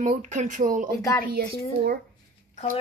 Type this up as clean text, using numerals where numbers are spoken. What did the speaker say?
Remote control of the PS4.